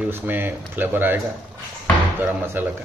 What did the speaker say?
उसमें फ्लेवर आएगा गरम मसाला का।